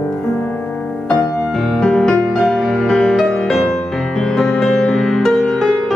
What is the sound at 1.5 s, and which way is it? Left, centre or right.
Music, centre.